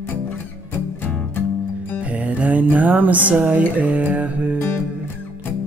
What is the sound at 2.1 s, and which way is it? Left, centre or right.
Music, right.